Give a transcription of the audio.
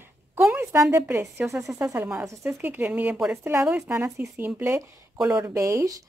¿Cómo están de preciosas estas almohadas? ¿Ustedes qué creen? Miren, por este lado están así simple, color beige.